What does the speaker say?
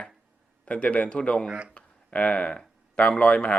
ท่านจะเดินธุดงค์ ตามรอยมหา